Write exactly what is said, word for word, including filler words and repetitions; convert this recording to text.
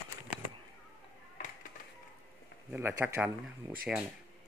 Rất là chắc chắn mũ xe này.